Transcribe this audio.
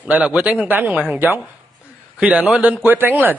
Đây là quế trắng tháng 8 nhưng mà hàng giống. Khi đã nói đến quế trắng là